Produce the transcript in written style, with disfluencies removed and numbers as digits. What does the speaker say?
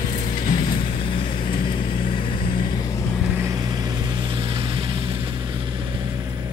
(no speech)